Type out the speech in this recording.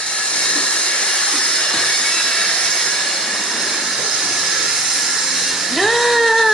لا.